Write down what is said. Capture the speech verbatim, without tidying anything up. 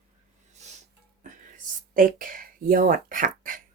สเต็กยอดผัก